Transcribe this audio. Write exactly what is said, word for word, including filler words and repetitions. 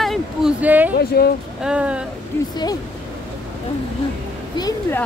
Imposé, Bonjour. Euh, tu sais, euh, film là.